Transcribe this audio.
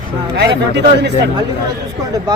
ఆయన 50,000 ఇస్తాడు. మళ్ళీ కూడా చూసుకోండి.